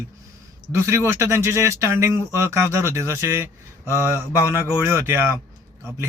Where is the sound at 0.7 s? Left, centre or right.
Right.